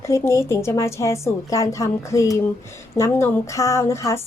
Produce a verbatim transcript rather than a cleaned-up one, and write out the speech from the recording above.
คลิปนี้ติ๋งจะมาแชร์สูตรการทำครีมน้ำนมข้าวนะคะ